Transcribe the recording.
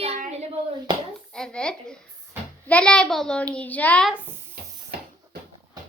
Voleybol oynayacağız. Evet. Voleybol oynayacağız.